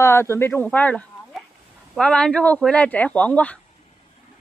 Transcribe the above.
准备中午饭了。玩完之后回来摘黄瓜。